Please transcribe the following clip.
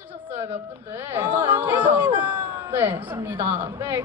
주셨어요, 몇 분들. 맞아요. 감사합니다. 네. 좋습니다. 네.